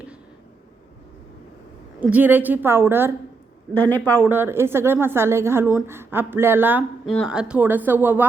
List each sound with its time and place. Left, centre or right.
2.0 s a woman's voice: centre
3.8 s speech: centre
4.3 s a woman's voice: centre